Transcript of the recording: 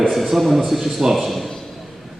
Саме на Січеславщині.